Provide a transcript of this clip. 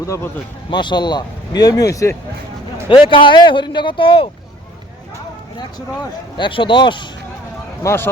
মাশাল্লাহ, বিয়ে মি হয়েছে। এ কাহা, এ হরিণটা কত? 110। মাশাল্লাহ।